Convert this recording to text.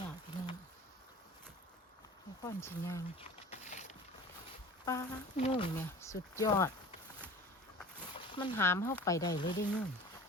พี่น้อง ค่อนสิย่าง ป้ายุ่งเนี่ยสุดยอด มันหามเข้าไปได้เลยได้ยุ่ง